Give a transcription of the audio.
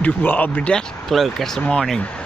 To rob the desk clerk this morning.